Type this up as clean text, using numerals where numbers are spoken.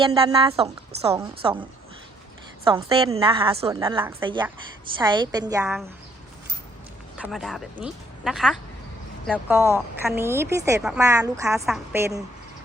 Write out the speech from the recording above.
ยนด้านหน้าสองเส้นนะคะ ส่วนด้านหลังใช้เป็นยาง ธรรมดาแบบนี้นะคะ แล้วก็คันนี้พิเศษมากๆ ลูกค้าสั่งเป็น